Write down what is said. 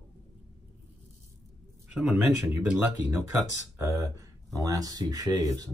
Someone mentioned you've been lucky, no cuts in the last few shaves.